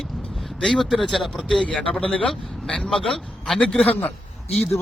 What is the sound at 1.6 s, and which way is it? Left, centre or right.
A man's voice, left.